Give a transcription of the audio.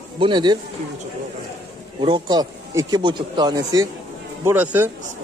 Bu nedir? Roka 2,5 tanesi. Burası?